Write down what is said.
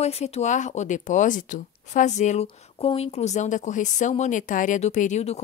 Ao efetuar o depósito, fazê-lo com inclusão da correção monetária do período.